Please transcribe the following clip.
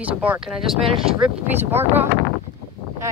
Piece of bark, and I just managed to rip the piece of bark off.